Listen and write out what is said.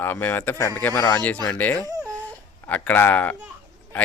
మేమైతే front camera on చేసామండి. అక్కడ.